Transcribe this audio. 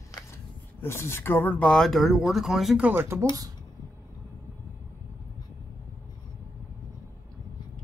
This is discovered by Dirty Water Coins and Collectibles.